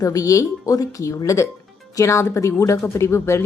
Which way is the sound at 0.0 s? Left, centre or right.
Left.